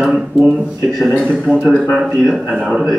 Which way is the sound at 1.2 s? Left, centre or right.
Right.